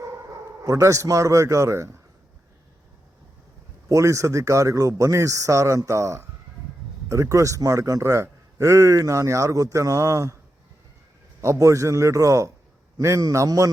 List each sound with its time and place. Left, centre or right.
0.6 s a man's voice: right
3.8 s a man's voice: right
11.3 s a man's voice: right